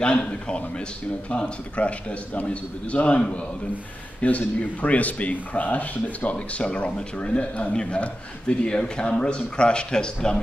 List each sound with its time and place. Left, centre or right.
0.0 s speech: left